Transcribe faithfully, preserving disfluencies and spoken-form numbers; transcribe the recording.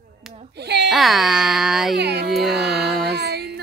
Ay, Dios.